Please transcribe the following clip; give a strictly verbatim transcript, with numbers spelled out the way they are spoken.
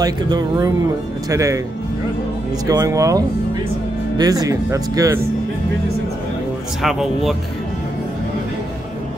Like the room today? It's going well? Busy. Busy, that's good. Been busy since Let's have a look.